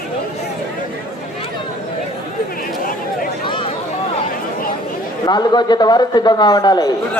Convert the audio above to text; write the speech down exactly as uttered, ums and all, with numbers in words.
నాలుగో జత వారు సిద్ధంగా ఉండాలి.